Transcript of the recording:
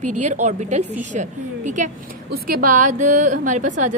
Superior orbital Fisher, ठीक है। उसके बाद हमारे पास आ।